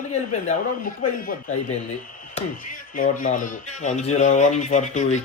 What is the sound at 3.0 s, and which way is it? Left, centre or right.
Speech, left.